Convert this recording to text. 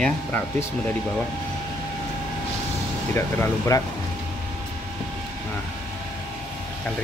Ya, praktis, mudah dibawa, tidak terlalu berat. Nah, akan.